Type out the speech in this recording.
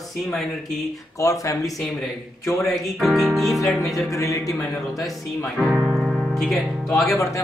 सी minor की chord family same रहेगी। क्यों रहेगी? क्योंकि E flat major का रिलेटिव माइनर होता है सी माइनर। ठीक है, तो आगे बढ़ते हैं।